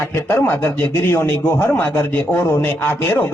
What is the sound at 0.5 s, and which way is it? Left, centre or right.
Speech, left.